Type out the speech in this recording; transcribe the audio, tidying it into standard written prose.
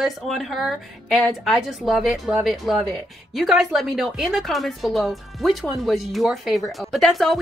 On her, and I just love it, love it, love it. You guys let me know in the comments below which one was your favorite. But that's all.